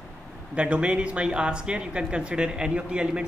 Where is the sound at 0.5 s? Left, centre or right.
Centre.